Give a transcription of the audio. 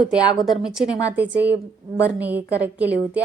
होते. अगोदर मी चिनी मातीची भरणी केली होती.